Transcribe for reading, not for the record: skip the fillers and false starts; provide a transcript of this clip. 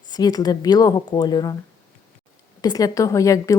світло-білого кольору. Після того, як